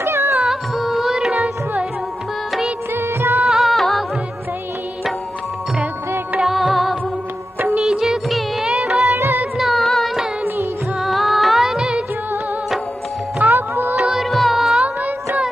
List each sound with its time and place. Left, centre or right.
0.0 s music: right
0.3 s music: centre
2.9 s music: right
3.4 s music: centre
6.4 s music: centre
7.8 s music of bollywood: centre
9.6 s music: centre
13.5 s music: right
13.9 s music: centre
14.2 s music: centre